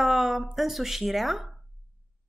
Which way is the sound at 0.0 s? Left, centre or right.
Centre.